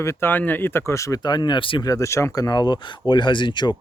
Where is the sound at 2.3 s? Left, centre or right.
Left.